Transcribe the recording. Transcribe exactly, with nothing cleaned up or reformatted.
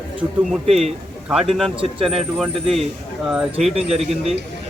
చుట్టుముట్టి cardinal church అనేటువంటిది ఆ, చేయటం జరిగింది.